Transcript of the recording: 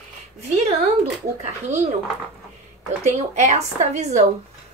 Virando o carrinho, eu tenho esta visão.